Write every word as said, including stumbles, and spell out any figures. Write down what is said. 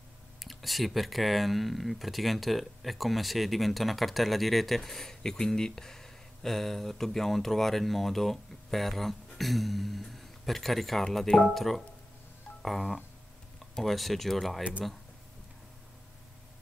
Sì, perché mm, praticamente è come se diventa una cartella di rete e quindi eh, dobbiamo trovare il modo per, per caricarla dentro a OSGeoLive.